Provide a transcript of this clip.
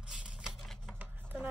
Then